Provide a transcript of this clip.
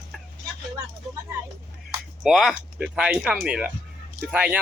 บ่ สิถ่ายยามนี่ล่ะ สิถ่ายยาม